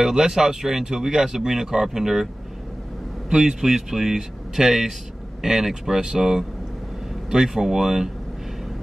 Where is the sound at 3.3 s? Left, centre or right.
Right.